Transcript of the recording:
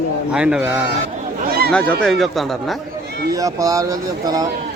ఆయనవా? నా జత ఏం చెప్తా నా? 16,000 చెప్తానా.